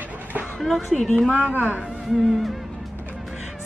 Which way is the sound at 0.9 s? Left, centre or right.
Centre.